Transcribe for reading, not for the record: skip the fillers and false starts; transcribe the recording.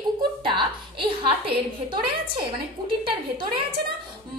কুকুরটা এই হাটের ভেতরে আছে, মানে কুটিরটার ভেতরে আছে না?